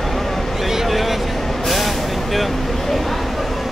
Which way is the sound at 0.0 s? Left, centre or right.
Centre.